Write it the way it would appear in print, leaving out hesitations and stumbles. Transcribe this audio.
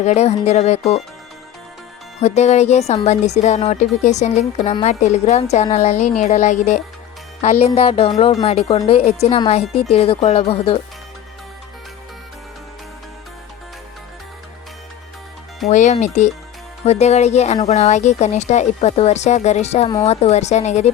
ತೇರ್ಗಡೆ ಹೊಂದಿರಬೇಕು. ಹುದ್ದೆಗಳಿಗೆ ಸಂಬಂಧಿಸಿದ ನೋಟಿಫಿಕೇಶನ್ ಲಿಂಕ್ ನಮ್ಮ ಟೆಲಿಗ್ರಾಮ್ ಚಾನಲ್ನಲ್ಲಿ ನೀಡಲಾಗಿದೆ. ಅಲ್ಲಿಂದ ಡೌನ್ಲೋಡ್ ಮಾಡಿಕೊಂಡು ಹೆಚ್ಚಿನ ಮಾಹಿತಿ ತಿಳಿದುಕೊಳ್ಳಬಹುದು. ವಯೋಮಿತಿ: ಹುದ್ದೆಗಳಿಗೆ ಅನುಗುಣವಾಗಿ ಕನಿಷ್ಠ 20 ವರ್ಷ, ಗರಿಷ್ಠ 30 ವರ್ಷ ನಿಗದಿ.